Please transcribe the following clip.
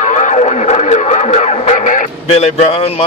Billy Brown.